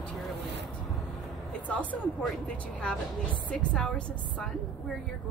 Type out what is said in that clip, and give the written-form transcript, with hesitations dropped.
Material in it. It's also important that you have at least 6 hours of sun where you're